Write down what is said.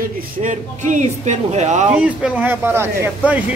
De cheiro, 15 pelo real. 15 pelo real baratinho. É.